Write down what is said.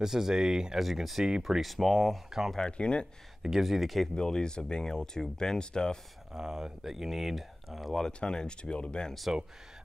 This is a, as you can see, pretty small, compact unit that gives you the capabilities of being able to bend stuff that you need a lot of tonnage to be able to bend. So